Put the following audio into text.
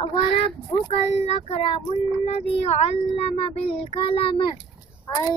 وربك الأكرم الذي علم بالقلم.